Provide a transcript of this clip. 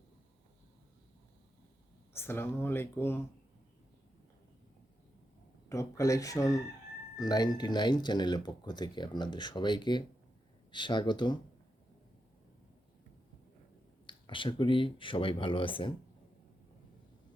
আসসালামু আলাইকুম। Top collection 99 চ্যানেলের পক্ষ থেকে আপনাদের সবাইকে স্বাগতম। আশা করি সবাই ভালো আছেন।